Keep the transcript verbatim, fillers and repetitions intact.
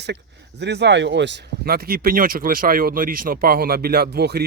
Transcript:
Зрізаю ось на такий пеньочок, лишаю однорічного пагона біля двохрічного.